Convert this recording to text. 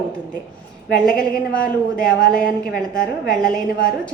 అవుతుంది. వెళ్ళగలిగిన వాళ్ళు దేవాలయానికి వెళతారు, వెళ్ళలేని వారు.